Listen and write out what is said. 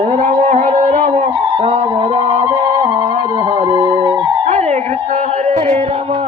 Ram Hare Ram Ram Ram Hare Hare. Hare Krishna Hare Ram.